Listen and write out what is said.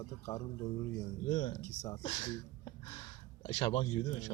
Karın doyurur yani. Değil mi? 2 saatlik bir Şaban gibi değil mi?